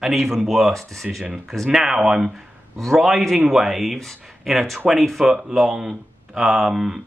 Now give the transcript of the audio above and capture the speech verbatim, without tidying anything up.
An even worse decision, because now I'm riding waves in a twenty foot long um,